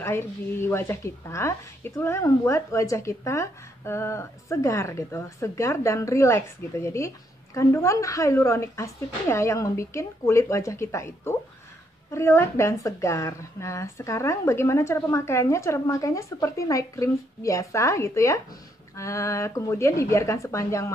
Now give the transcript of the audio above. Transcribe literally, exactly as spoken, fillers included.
Air di wajah kita, itulah yang membuat wajah kita uh, segar gitu, segar dan rileks gitu. Jadi kandungan hyaluronic acidnya yang membuat kulit wajah kita itu rileks dan segar. Nah, sekarang bagaimana cara pemakaiannya? Cara pemakaiannya seperti night cream biasa gitu ya. Uh, kemudian dibiarkan sepanjang